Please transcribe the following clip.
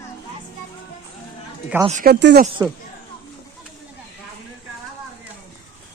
ঘাস কাটতে যাচ্ছ?